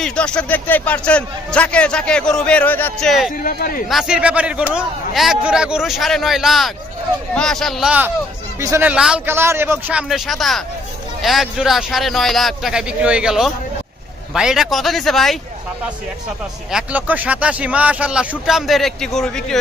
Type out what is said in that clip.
দর্শক দেখতেই পারছেন যাকে যাকে গরু বের হয়ে যাচ্ছে। নাসির ব্যাপারীর গরু, এক জোড়া গরু 9.5 লাখ। মাশাআল্লাহ, পিছনে লাল কালার এবং সামনে সাদা, এক জোড়া 9.5 লাখ টাকায় বিক্রি হয়ে গেল। ভাই এটা কত নিছে ভাই? 1,87,000। মাশাআল্লাহ, সুটামদের একটি গরু বিক্রি।